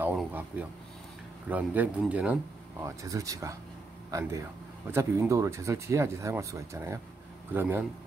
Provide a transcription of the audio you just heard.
나오는 것 같고요. 그런데 문제는 재설치가 안 돼요. 어차피 윈도우를 재설치해야지 사용할 수가 있잖아요. 그러면